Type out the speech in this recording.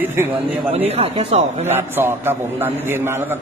นิดหนึ่งวันนี้ วันนี้ขาดแค่ศอกใช่ไหม ขาดศอกครับผมดันที่เทนมาแล้วก็